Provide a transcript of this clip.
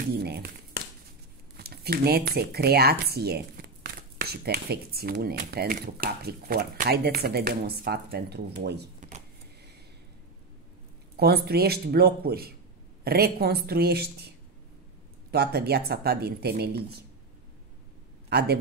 Finețe, creație și perfecțiune pentru Capricorn. Haideți să vedem un sfat pentru voi. Construiești blocuri, reconstruiești toată viața ta din temelii.